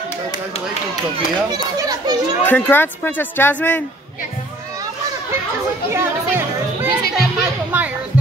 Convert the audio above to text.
Congratulations, Sophia. Congrats, Princess Jasmine. Yes. I want a picture with the other winners. Where's that Michael Myers?